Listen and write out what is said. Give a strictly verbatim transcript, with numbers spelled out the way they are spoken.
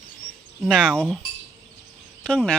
หนาว เทิงหนาว